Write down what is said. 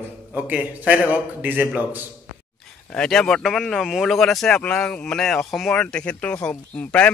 Okay, চাই থাকক DJ blogs. এতিয়া বৰ্তমান মোৰ লগত আছে আপোনাৰ মানে অসমৰ তেখেতটো প্ৰায়।